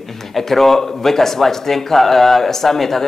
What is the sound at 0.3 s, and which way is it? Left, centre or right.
Speech, centre.